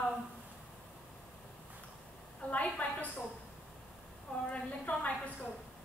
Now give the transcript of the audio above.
A light microscope or an electron microscope.